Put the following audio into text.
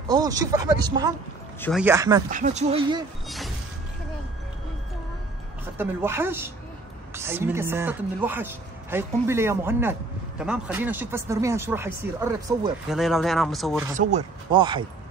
اوه شوف أحمد إيش معه. شو هي أحمد؟ أحمد شو هي؟ اخذتها من الوحش؟ هي يمكن سقطت من الوحش. هي قنبلة يا مهند. تمام خلينا نشوف بس نرميها شو راح يصير. قرب صور. يلا يلا أنا عم بصورها. صور. واحد.